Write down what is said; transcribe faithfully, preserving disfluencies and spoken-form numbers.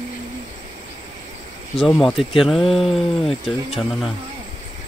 Dấu mò thì tiền ơi, chữ chẳng nó nào.